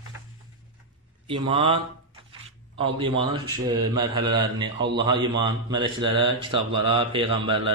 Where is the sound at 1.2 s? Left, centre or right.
Centre.